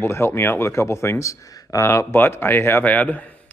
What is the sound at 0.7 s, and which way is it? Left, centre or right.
Speech, left.